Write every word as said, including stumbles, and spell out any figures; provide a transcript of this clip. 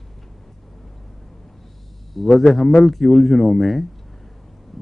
Was हमल की उलझनों में।